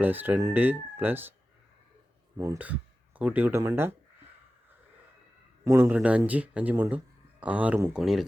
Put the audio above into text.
+ 2 + 3 கூட்டி விட்டோம்டா 3 2 5, 5 3 6 முக்கோணி இருக்குது.